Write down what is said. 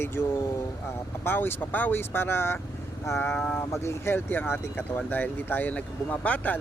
Medyo papawis, papawis para maging healthy ang ating katawan dahil hindi tayo bumabata.